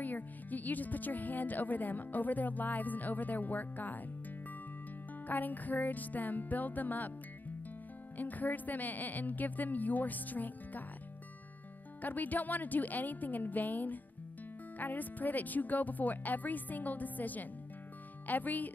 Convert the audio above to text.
You just put your hand over them, over their lives and over their work, God. God, encourage them, build them up, encourage them and give them your strength, God. God, we don't want to do anything in vain. God, I just pray that you go before every single decision, every